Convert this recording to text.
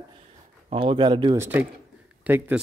All I got to do is take this.